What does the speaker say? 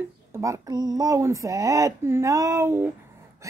تبارك الله ونفعاتنا.